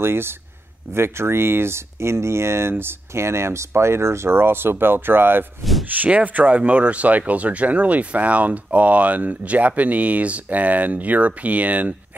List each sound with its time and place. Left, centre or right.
0.0 s speech: right
5.9 s speech: right